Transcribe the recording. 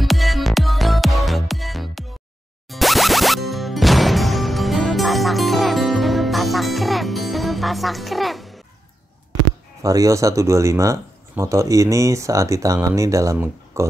Jangan lupa subscribe, jangan lupa subscribe, jangan lupa subscribe. Vario 125, motor ini saat ditangani dalam